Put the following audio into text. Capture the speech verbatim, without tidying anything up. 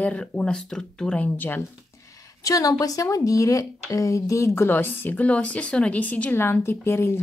Una struttura in gel. Ciò non possiamo dire eh, dei glossy. Glossy sono dei sigillanti per il